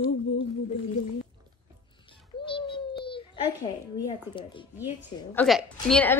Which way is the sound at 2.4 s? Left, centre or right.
Centre.